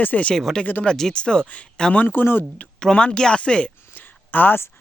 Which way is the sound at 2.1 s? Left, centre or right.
Left.